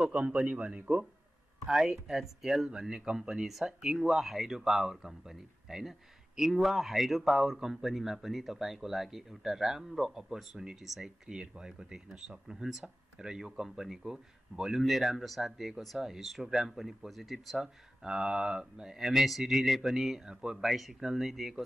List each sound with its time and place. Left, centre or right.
0.0 s a man's voice: right
1.7 s speech: centre
11.2 s speech: centre
17.6 s speech: centre